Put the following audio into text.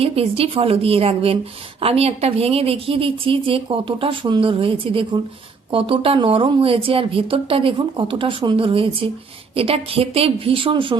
পেজটি ফলো দিয়ে রাখবেন। আমি একটা ভেঙে দেখিয়ে দিচ্ছি যে কতটা সুন্দর হয়েছে। দেখুন কতটা নরম হয়েছে আর ভেতরটা দেখুন কতটা সুন্দর হয়েছে। এটা খেতে ভীষণ সুন্দর।